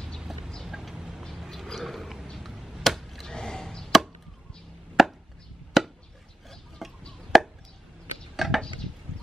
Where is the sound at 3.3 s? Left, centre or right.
Left.